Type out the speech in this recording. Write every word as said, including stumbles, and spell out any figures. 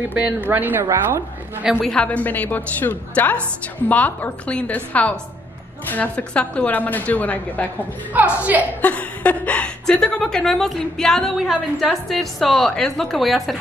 We've been running around and we haven't been able to dust, mop, or clean this house. And that's exactly what I'm gonna do when I get back home. Oh shit! Siento como que no hemos limpiado, we haven't dusted, so es lo que voy a hacer.